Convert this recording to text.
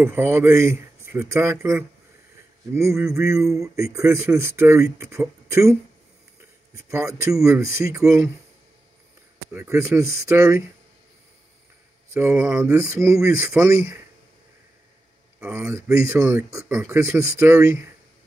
Holiday Spectacular. The movie review, A Christmas Story 2. It's part 2 of the sequel, The Christmas Story. So this movie is funny. It's based on a Christmas story.